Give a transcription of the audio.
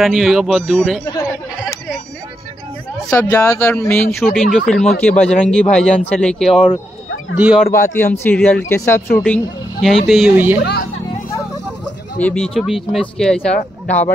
नहीं होगा, बहुत दूर है। सब ज़्यादातर मेन शूटिंग जो फिल्मों की बजरंगी भाईजान से लेके और दी और बात की हम सीरियल के सब शूटिंग यहीं पे ही हुई है। ये बीचों बीच में इसके ऐसा ढाबा।